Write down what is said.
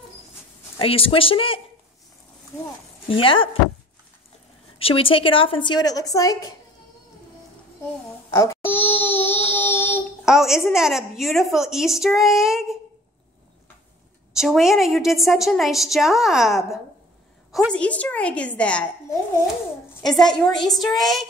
Are you squishing it? Yeah. Yep. Should we take it off and see what it looks like? Yeah. Okay. Oh, isn't that a beautiful Easter egg? Joanna, you did such a nice job. Whose Easter egg is that? Is that your Easter egg?